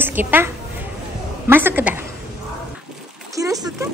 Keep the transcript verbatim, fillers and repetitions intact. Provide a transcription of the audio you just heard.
Kita masuk ke dalam. Kira suka?